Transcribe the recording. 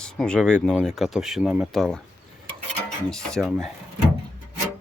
Ну, вже видно, вон, яка товщина металу місцями.